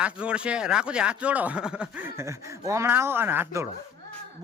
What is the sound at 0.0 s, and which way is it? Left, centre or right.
Speech, centre.